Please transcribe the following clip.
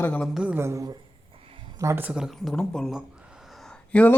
கலந்து இல்லை நாட்டு சர்க்கரை கலந்து கூட போடலாம். இதெல்லாம்.